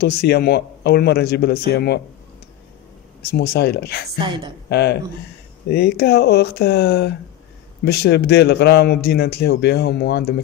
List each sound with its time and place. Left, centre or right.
0.0 s a man's voice: left
3.2 s a man's voice: left
4.2 s a woman's voice: centre
4.6 s a man's voice: left